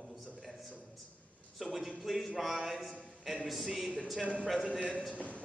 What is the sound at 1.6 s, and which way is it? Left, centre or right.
Speech, centre.